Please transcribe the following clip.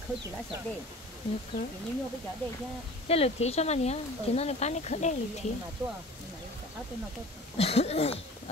Khởi chỉ là sợ đây. Thì nó nhau bây giờ đây chứ. Thế lượt thí cho mà nhá, thì nó bán cái khởi đây lượt thí. Mà tôi.